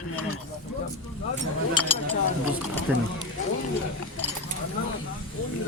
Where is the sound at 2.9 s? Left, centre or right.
Centre.